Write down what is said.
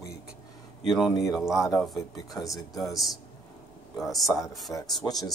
Week. You don't need a lot of it because it does side effects, which is